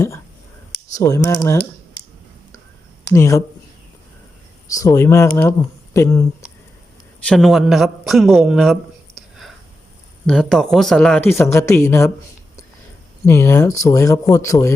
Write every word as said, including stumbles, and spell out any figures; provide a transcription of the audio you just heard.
สวยมากนะ นี่ครับ สวยมากนะครับ เป็น ชนวนนะครับครึ่งองค์นะครับ นะต่อโคสาราที่สังกตินะครับ นี่นะสวยครับโคตรสวย